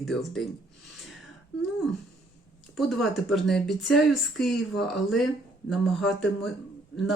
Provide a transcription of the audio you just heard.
Відео в день. Ну, по два тепер не обіцяю з Києва, але намагатиму.